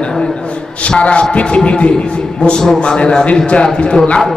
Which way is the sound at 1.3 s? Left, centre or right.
Left.